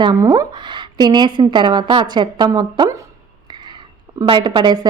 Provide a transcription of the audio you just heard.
తినేసిన తర్వాత ఆ చెత్త మొత్తం బయటపడేసాము.